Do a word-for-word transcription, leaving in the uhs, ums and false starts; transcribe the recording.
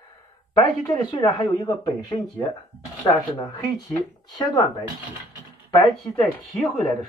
白棋这里虽然还有一个本身劫，但是呢，黑棋切断白棋，白棋再提回来的。